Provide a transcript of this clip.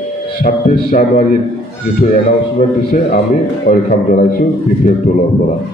26 জানুৱাৰীত যিটো এনাউন্সমেণ্ট দিছে, আমি welcome জনাইছোঁ বিপিএফ দলৰ পৰা।